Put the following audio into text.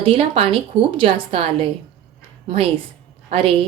नदीला पाणी खूप जास्त आलंय. म्हैस, अरे.